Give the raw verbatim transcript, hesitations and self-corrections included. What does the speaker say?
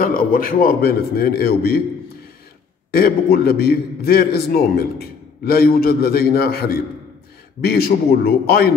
الأول حوار بين اثنين A و B. A بقول ل B there is no milk، لا يوجد لدينا حليب. B شو بقول له؟ I.